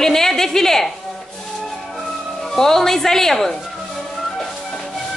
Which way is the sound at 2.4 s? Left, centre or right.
Centre.